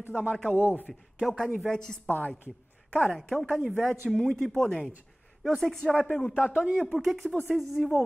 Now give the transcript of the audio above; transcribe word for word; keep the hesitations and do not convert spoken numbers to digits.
Da marca Wolf, que é o canivete Spike. Cara, que é um canivete muito imponente. Eu sei que você já vai perguntar: "Toninho, por que que vocês desenvolveram